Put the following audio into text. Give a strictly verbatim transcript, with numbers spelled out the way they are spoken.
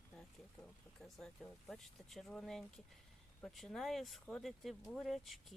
Так, як вам показати? От, бачите, червоненькі. Починає сходити бурячки.